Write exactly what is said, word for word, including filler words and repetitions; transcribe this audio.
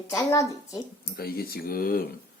잘라주지? 그러니까 이게 지금.